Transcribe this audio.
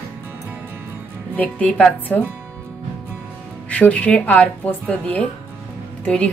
দেখতেই পাচ্ছ সর্ষে আর পোস্ত দিয়ে তৈরি।